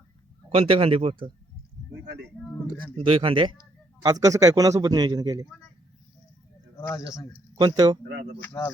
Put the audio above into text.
कोणते खांदे पोहतं? दुई खांदे. आज कसं काय, कोणासोबत नियोजन केले? राजा संघ. कोणतं?